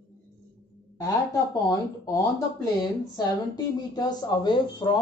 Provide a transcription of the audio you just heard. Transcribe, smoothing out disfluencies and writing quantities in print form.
At a point on the plane 70 meters away from